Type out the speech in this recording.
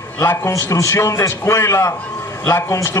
La construcción de escuelas, la construcción.